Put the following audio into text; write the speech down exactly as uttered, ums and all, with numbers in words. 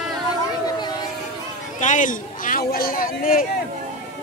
Kyle, ah, wala ni.